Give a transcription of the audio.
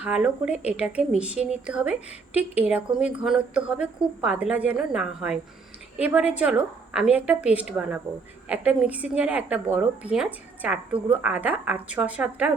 ভালো করে এটাকে মিশিয়ে নিতে হবে। ঠিক এরকমই ঘনত্ব হবে, খুব পাতলা যেন না হয়। এবারে চলো আমি একটা পেস্ট বানাবো। একটা মিক্সিং জারে একটা বড় পেঁয়াজ, 4 টুকরো আদা আর 6-7টা।